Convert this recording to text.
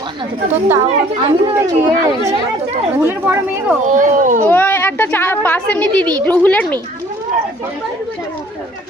তো তাও আমি ক্যামেরাটাকে অন করেছিলাম। তো তোমরা ভুলের বড় মেয়ে গো। ও একটা পাশ এমনি দিদি, রুহুলের মেয়ে।